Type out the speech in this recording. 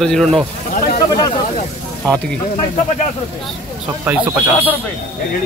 09 हाथ की 2750।